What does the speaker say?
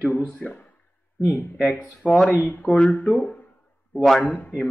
2 0. ഇനി x4 equal to 1.